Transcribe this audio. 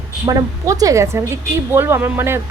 মানে পচে গেছে। আমি যে কী বলবো, আমার মানে।